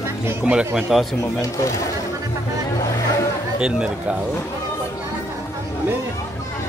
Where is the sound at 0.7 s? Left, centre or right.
Centre.